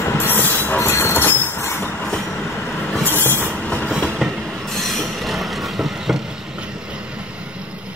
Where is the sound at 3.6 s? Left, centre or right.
Centre.